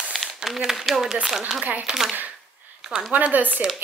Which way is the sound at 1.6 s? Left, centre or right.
Right.